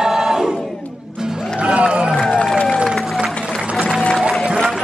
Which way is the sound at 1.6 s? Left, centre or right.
Right.